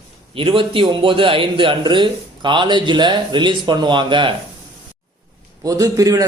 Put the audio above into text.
29/5 அன்று காலேஜில் ரிலீஸ் பண்ணுவாங்க. பொது பிரிவினர்.